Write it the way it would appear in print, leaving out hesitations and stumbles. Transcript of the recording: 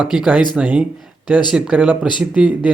बाकी काहीच नाही. त्या शेतकऱ्याला प्रसिद्धी.